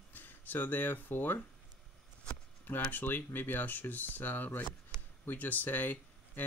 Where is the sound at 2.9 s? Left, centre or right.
Left.